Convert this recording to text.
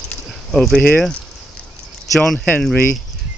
Over here, John Henry.